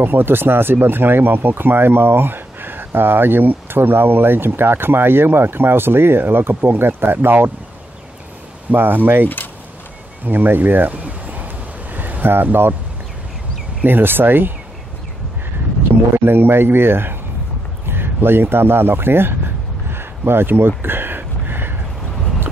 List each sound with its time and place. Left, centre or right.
0.0 s speech: right
8.7 s speech: right
10.2 s a sound: right
13.8 s speech: right
16.3 s speech: right
17.8 s a sound: right